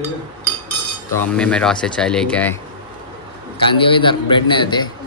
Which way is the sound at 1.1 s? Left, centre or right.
Centre.